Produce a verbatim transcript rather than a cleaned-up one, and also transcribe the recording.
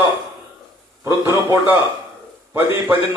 ప్రొద్దున పూట పది పదిన్నర.